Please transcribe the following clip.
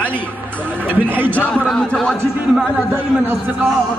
علي بن حي جابر المتواجدين معنا دائما أصدقاء.